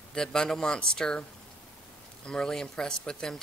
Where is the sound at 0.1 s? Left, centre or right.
Centre.